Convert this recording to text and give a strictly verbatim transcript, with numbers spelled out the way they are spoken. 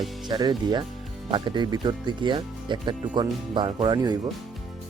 বাচ্চারে দিয়া বাকেটের ভিতর থেকে একটা টোকন বার করানি হইব।